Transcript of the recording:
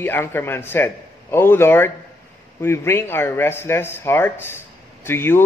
Ankerman said, "O Lord, we bring our restless hearts to you.